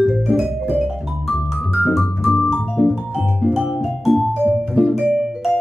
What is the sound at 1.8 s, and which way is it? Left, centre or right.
Music, centre.